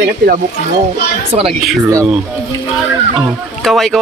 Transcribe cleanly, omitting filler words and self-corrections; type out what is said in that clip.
Tilabok mo. So, ka nag-iisip. True. Oh. Kaway, kaway.